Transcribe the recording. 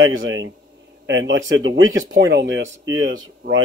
Magazine. And like I said, the weakest point on this is right.